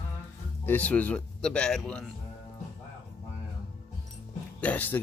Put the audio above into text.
This was the bad one. That's the